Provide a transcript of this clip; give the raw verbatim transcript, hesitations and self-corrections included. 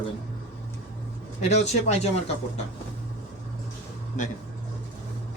এটা হচ্ছে পায়জামার কাপড়টা, দেখেন।